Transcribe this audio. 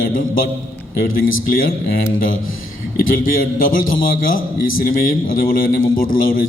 But everything is clear and it will be a double dhamaka. ഈ സിനിമയും അതേപോലെ തന്നെ മുമ്പോട്ടുള്ളവരുടെ.